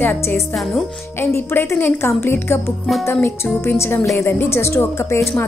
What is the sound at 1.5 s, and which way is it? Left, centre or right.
Speech, left.